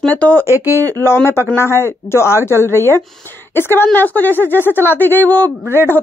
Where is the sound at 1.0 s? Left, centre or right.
Left.